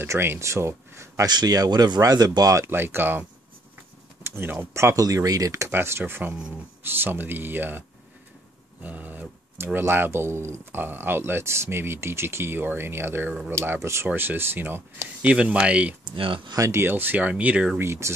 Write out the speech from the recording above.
Drain. So actually I would have rather bought like you know, properly rated capacitor from some of the reliable outlets, maybe DigiKey or any other reliable sources. You know, even my handy LCR meter reads